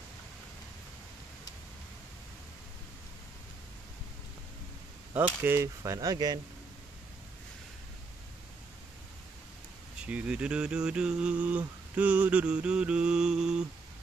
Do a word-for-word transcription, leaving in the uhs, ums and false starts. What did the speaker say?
Okay, find again. Do do do do do do do do do.